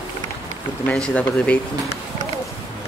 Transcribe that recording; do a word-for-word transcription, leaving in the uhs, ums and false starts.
Voor de mensen die dat willen weten.